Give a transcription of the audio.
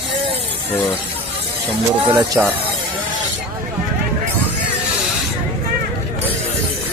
हे बघा, 100 रुपयाला चार.